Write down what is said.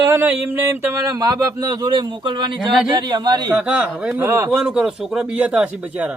ને એમને એમ તમારા મા બાપ ના જોડે મોકલવાની જવાબદારી અમારી. કાકા, હવે એમને મૂકવાનું કરો, છોકરા બીયાતા હશે બચારા.